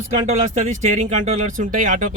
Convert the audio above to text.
Control వస్తుంది, steering controllers ఉంటాయి, auto.